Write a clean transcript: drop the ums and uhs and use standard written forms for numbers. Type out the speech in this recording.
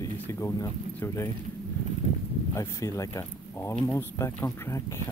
Easy going up today. I feel like I'm almost back on track.